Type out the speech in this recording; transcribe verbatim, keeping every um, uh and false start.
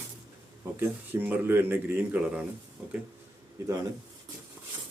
Okay, ഷിമ്മറിൽ വരുന്ന green കളറാണ്. Okay, ഇതാണ്.